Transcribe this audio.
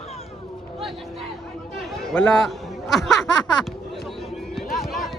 Wala.